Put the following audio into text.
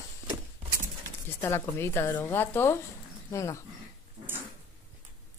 Aquí está la comidita de los gatos. Venga.